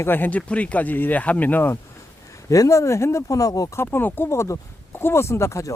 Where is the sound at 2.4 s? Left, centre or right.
Left.